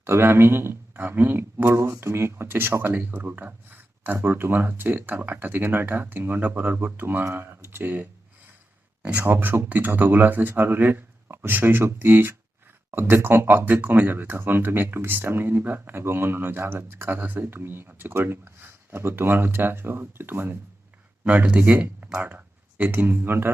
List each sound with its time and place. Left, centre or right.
0.0 s speech: right
9.1 s speech: right
21.2 s speech: centre
22.2 s a sound: right
22.9 s speech: right